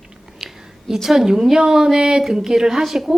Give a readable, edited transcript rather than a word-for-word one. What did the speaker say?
2006년에 등기를 하시고